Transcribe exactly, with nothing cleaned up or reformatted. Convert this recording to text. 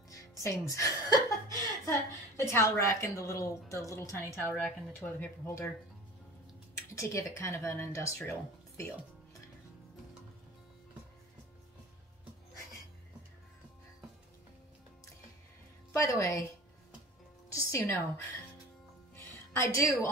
things. the, the towel rack and the little, the little tiny towel rack and the toilet paper holder to give it kind of an industrial feel. By the way, just so you know, I do